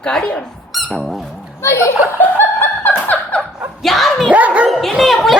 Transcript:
கடியான். யார் நீ? என்னைய?